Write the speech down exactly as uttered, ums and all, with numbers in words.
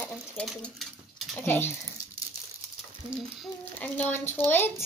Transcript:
I'm scared. Okay. Mm-hmm. I'm going towards.